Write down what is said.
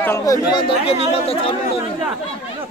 मिलन त के निर्मल त छर्नु नि।